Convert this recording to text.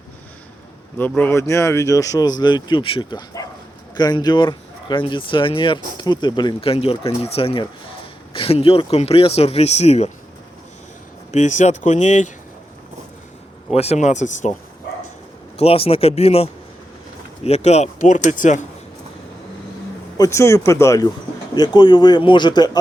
Доброго дня, відеошоу для ютубчика. Кондер, кондиціонер. Тьфу ти, блін, кондер, кондиціонер. Кондер, компресор, ресивер. 50 коней, 18100. Класна кабіна, яка портиться оцею педалю, якою ви можете.